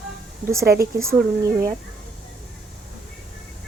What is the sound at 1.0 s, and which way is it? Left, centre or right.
Speech, centre.